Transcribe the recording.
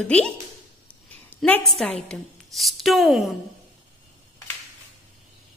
The next item, stone.